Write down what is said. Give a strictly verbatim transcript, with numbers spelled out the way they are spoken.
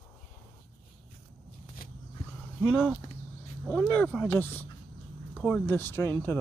You know, I wonder if I just poured this straight into the